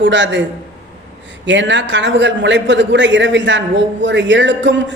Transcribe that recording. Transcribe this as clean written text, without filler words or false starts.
கூடாது. ஏன்னா கனவுகள் முளைப்பது கூட இரவில் தான். ஒவ்வொரு இருளுக்கும்.